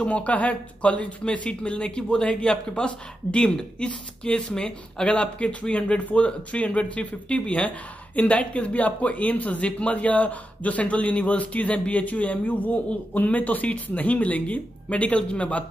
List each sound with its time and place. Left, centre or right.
0.0 s speech: left